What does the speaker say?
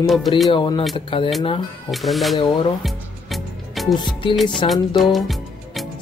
Brillo a una cadena o prenda de oro utilizando.